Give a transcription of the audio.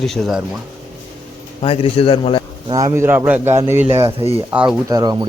30,000માં, 35,000માં. આ મિત્રો, આપણે ગા નવી લેવા થઈ, આ ઉતારવા મળી.